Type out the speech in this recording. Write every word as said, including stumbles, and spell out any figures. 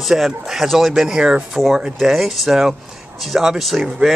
Said has only been here for a day, so she's obviously very.